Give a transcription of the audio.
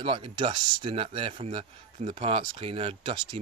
Like dust in that there from the parts cleaner, dusty.